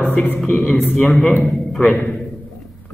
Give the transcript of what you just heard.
6 की LCM है 12।